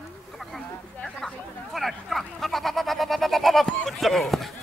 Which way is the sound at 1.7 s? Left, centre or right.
Centre.